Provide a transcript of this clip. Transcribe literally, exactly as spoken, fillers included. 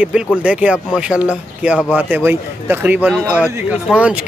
बिल्कुल देखें आप, माशाल्लाह क्या बात है भाई। तकरीबन पाँच।